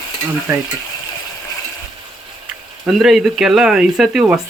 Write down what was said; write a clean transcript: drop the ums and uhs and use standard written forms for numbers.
ಅಂತೈತೆ. ಅಂದರೆ ಇದಕ್ಕೆಲ್ಲ ಈ ಸತಿ ಹೊಸ.